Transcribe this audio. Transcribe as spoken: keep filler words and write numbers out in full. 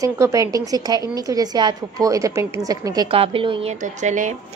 इनको पेंटिंग सिखाई, इन्हीं की वजह से आज फुप्पो इधर पेंटिंग सीखने के काबिल हुई हैं। तो चलें।